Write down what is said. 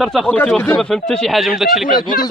اخوتي واخا ما فهمت حتى شي حاجة من داكشي اللي كتقول.